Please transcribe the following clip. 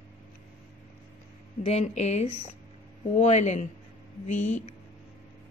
Then is violin, V.